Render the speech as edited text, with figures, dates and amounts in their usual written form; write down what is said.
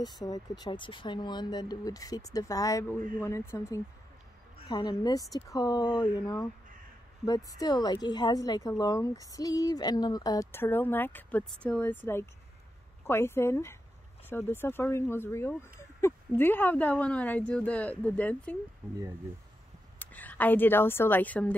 So I could try to find one that would fit the vibe. We wanted something kind of mystical, you know, but still like it has like a long sleeve and a turtleneck, but still it's like quite thin. So the suffering was real. Do you have that one where I do the dancing? Yeah, I do. I did also like some